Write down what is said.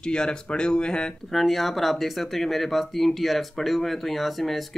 TRX पड़े हुए हैं। तो फ्रेंड यहाँ पर आप देख सकते हैं कि मेरे पास 3 TRX पड़े हुए हैं। तो यहाँ से मैं इसके